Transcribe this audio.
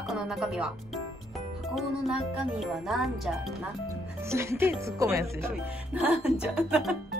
箱の中身は、箱の中身はなんじゃな。それ手突っ込むやつでしょ。なんじゃな。